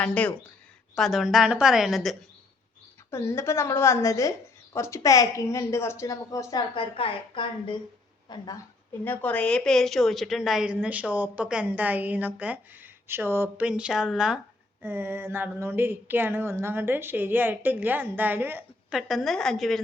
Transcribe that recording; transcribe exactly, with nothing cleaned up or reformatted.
വല്ലാണ്ടാവും. അപ്പം അതുകൊണ്ടാണ് പറയണത്. അപ്പം ഇന്നിപ്പോൾ നമ്മൾ വന്നത് കുറച്ച് പാക്കിംഗ് ഉണ്ട്, കുറച്ച് നമുക്ക് കുറച്ച് ആൾക്കാർക്ക് അയക്കാനുണ്ട് കണ്ട. പിന്നെ കുറേ പേര് ചോദിച്ചിട്ടുണ്ടായിരുന്നു ഷോപ്പൊക്കെ എന്തായി എന്നൊക്കെ. ഷോപ്പ് ഇൻഷാ അള്ളാ നടന്നുകൊണ്ടിരിക്കുകയാണ്, ഒന്നും അങ്ങോട്ട് ശരിയായിട്ടില്ല. എന്തായാലും പെട്ടെന്ന് അഞ്ചു.